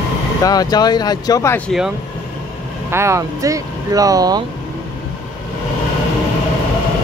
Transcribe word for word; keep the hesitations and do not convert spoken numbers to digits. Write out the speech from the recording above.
然后交一台九百型，还有这龙。